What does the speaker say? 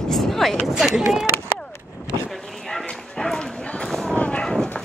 It's not. It's like.